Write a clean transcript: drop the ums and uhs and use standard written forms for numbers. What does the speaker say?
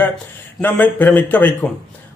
நம்மை பிரமிக்க வைக்கும்.